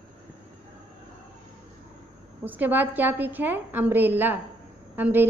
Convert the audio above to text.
उसके बाद क्या पिक है? अम्ब्रेला। अम्ब्रेला।